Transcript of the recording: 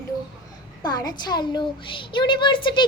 পাড়া ছাড়লো, ইউনিভার্সিটি।